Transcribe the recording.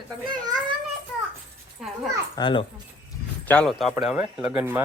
હાલો, ચાલો તો આપણે હવે લગ્નમાં.